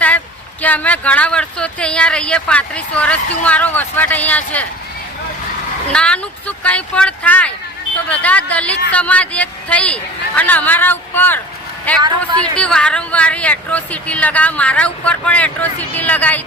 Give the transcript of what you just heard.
સાહેબ, કે અમે ઘણા વર્ષોથી અહીંયા રહીએ, 35 વર્ષથી મારો વસવાટ અહીંયા છે. નાનું શું કંઈ પણ થાય તો બધા દલિત સમાજ એક થઈ અને અમારા ઉપર એટ્રોસિટી, વારંવાર એટ્રોસિટી લગાવ. મારા ઉપર પણ એટ્રોસિટી લગાવી.